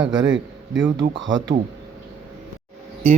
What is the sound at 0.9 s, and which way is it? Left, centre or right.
Speech, right.